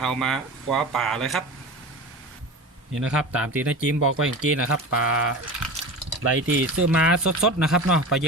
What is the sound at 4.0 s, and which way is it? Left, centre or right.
Speech, right.